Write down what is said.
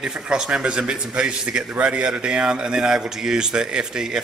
Different cross members and bits and pieces to get the radiator down, and then able to use the FDF.